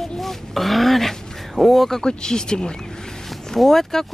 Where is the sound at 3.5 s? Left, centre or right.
Centre.